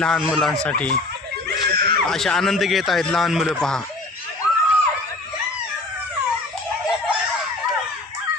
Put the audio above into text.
लहान मुलांसाठी असे आनंद घेत आहेत लहान मुलं पहा.